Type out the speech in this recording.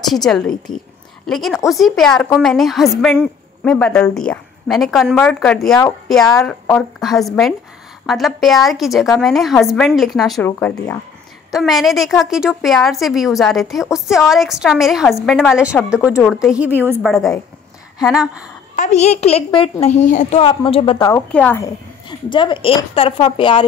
अच्छी चल रही थी, लेकिन उसी प्यार को मैंने हस्बैंड में बदल दिया, मैंने कन्वर्ट कर दिया प्यार और हस्बैंड, मतलब प्यार की जगह मैंने हस्बैंड लिखना शुरू कर दिया। तो मैंने देखा कि जो प्यार से व्यूज़ आ रहे थे उससे और एक्स्ट्रा मेरे हस्बैंड वाले शब्द को जोड़ते ही व्यूज़ बढ़ गए, है ना। अब ये क्लिक बेट नहीं है तो आप मुझे बताओ क्या है। जब एक तरफा प्यार।